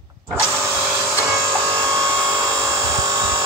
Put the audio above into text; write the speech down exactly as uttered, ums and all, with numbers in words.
(no speech)